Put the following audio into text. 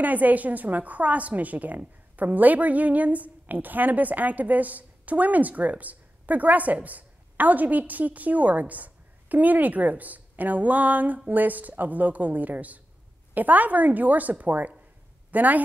Organizations from across Michigan, from labor unions and cannabis activists to women's groups, progressives, LGBTQ orgs, community groups, and a long list of local leaders. If I've earned your support, then I